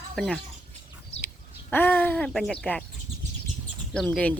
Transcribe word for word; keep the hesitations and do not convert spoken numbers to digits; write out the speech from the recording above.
พุ่นน่ะ อ้าบรรยากาศ ลมเดิน